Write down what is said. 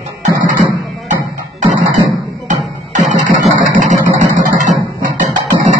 (no speech)